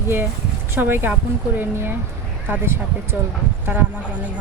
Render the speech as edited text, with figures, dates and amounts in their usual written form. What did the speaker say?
গিয়ে সবাইকে আপন করে নিয়ে তাদের সাথে চলবো। তারা আমাকে অনেক।